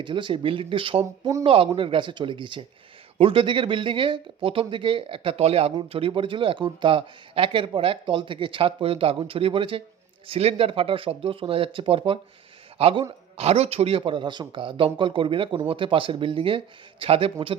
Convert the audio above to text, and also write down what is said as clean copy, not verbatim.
সেই বিল্ডিংটি সম্পূর্ণ আগুনের গ্রাসে চলে গিয়েছে। উল্টো দিকের বিল্ডিংয়ে প্রথম দিকে একটা তলে আগুন ছড়িয়ে পড়েছিল, এখন তা একের পর এক তল থেকে ছাদ পর্যন্ত আগুন ছড়িয়ে পড়েছে। সিলিন্ডার ফাটার শব্দ শোনা যাচ্ছে পরপর। আগুন আরও ছড়িয়ে পড়ার আশঙ্কা। দমকল কর্মীরা কোনো মতে পাশের বিল্ডিংয়ে ছাদে পৌঁছতে।